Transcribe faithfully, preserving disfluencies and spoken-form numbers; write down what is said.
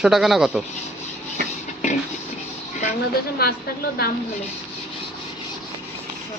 টাকা না কত? বাংলাদেশে মাছ থাকলেও দাম ভালো।